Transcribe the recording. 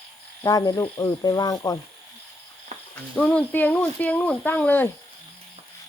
ได้ไหมลูกเออไปวางก่อน นู่นนู่นเตียงนู่นเตียงนู่นตั้งเลย